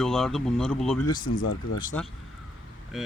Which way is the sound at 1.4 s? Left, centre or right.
Left.